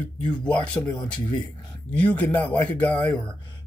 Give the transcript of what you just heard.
You've watched something on TV. You cannot like a guy or